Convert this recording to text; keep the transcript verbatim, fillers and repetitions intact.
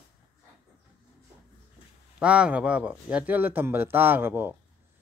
ꯇꯥꯈ꯭ꯔꯕꯕ? ꯏꯌꯥꯔꯇꯦꯜꯗ ꯊꯝꯕꯗ ꯇꯥꯈ꯭ꯔꯕꯣ?